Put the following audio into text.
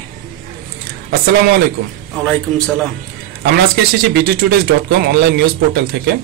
আসসালামু আলাইকুম। ওয়ালাইকুম সালাম। আমরা আজকে এসেছি bdtodays.com online news portal থেকে।